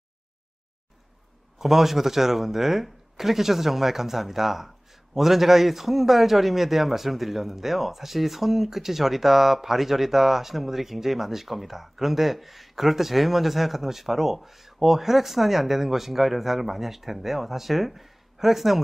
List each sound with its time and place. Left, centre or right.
1.6 s speech: centre